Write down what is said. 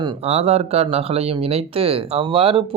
Aadhaar card நகலையும் இணைத்து அவ்வாறு.